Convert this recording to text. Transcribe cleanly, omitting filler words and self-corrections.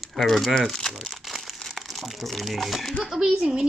A reverse holo. That's what we need. We've got the Weezing. We